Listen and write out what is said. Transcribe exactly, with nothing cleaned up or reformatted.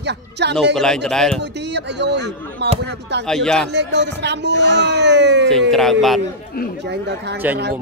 នៅកន្លែងដដែល មួយទៀតអាយយមកវិញពីតា អាយ៉ា លេខដូរទៅស្ដាំមួយ ចេញក្រៅបាត់ ចេញទៅខាង ចេញមួយ។